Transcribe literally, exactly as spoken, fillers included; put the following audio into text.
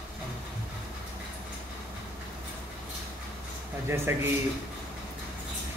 जैसा कि।